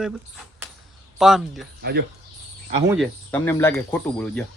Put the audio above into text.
પાન દે. હા જો, આ શું છે? તમને એમ લાગે ખોટું બોલું. જો.